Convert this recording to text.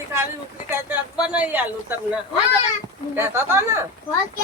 ખાલી ઉકળી ખાય તો બનાવી આલું તમને. કહેતા હતા ને.